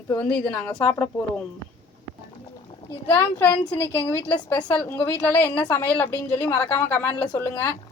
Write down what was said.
இப்போ வந்து இது நாங்கள் சாப்பிட போகிறோம். இதுதான் ஃப்ரெண்ட்ஸ் இன்றைக்கி எங்கள் வீட்டில் ஸ்பெஷல். உங்கள் வீட்டிலலாம் என்ன சமையல் அப்படின்னு சொல்லி மறக்காமல் கமெண்டில் சொல்லுங்கள்.